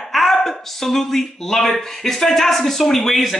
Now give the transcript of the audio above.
Absolutely love it. It's fantastic in so many ways.